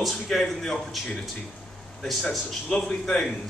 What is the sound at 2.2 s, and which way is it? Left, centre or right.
A man's voice, centre.